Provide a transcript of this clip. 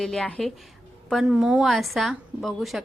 आहे, पण मऊ असा बघू शकता.